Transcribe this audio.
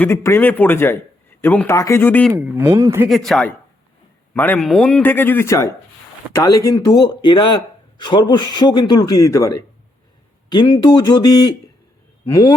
যদি প্রেমে পড়ে যায় এবং তাকে যদি মন থেকে চায়, মানে মন থেকে যদি চায়, তাহলে কিন্তু এরা সর্বস্ব কিন্তু লুটিয়ে দিতে পারে। কিন্তু যদি মন